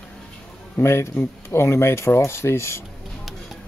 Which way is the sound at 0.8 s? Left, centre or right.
Left.